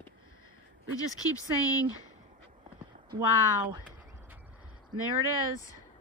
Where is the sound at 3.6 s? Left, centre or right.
Centre.